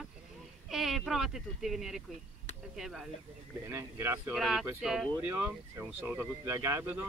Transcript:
E provate tutti a venire qui, perché è bello. Bene, grazie ora di questo augurio e un saluto a tutti da Garbedon.